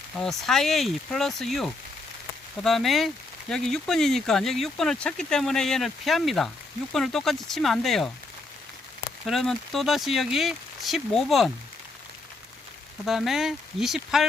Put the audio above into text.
4A 플러스 6. 그 다음에 여기 6번이니까 여기 6번을 쳤기 때문에 얘를 피합니다. 6번을 똑같이 치면 안 돼요. 그러면 또다시 여기 15번, 그 다음에 28.